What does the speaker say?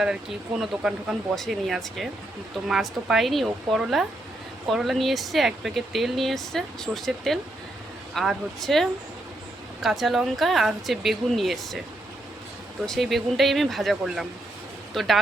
আর কি কোনো দোকান টোকান বসেনি আজকে, তো মাছ তো পাইনি। ও করলা করলা নিয়ে এসছে, এক প্যাকেট তেল নিয়ে এসছে, সর্ষের তেল, আর হচ্ছে কাঁচা লঙ্কা, আর হচ্ছে বেগুন নিয়ে এসছে। তো সেই বেগুনটাই আমি ভাজা করলাম। তো ডাল।